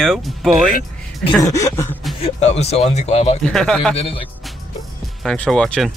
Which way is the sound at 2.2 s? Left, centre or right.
Left.